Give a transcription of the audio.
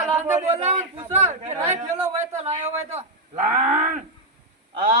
લાલને બોલાવો ને પૂછો કે લાય ઠેલો હોય તો, લાયો હોય તો. લાલ. આ.